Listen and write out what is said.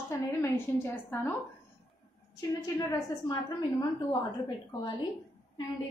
అనేది మెన్షన్ చేస్తాను. చిన్న చిన్న డ్రెస్సెస్ మాత్రం మినిమం 2 ఆర్డర్ పెట్టుకోవాలి. అండ్.